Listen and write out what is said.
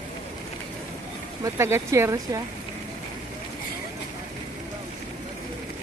Mataga-chair siya.